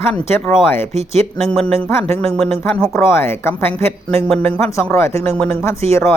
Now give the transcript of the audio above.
11,700 พิจิตร 11,000 ถึง 11,600 กำแพงเพชร 11,200 ถึง 11,400